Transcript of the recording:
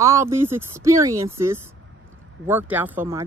All these experiences worked out for my